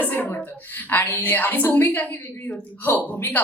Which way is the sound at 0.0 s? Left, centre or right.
Left.